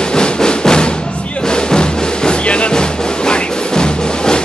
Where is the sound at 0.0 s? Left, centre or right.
Left.